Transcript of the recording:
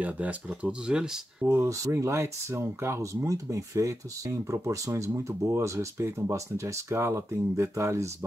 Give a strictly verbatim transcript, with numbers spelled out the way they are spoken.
dez para todos eles. Os Ring Lights são carros muito bem feitos, têm proporções muito boas, respeitam bastante a escala, tem detalhes.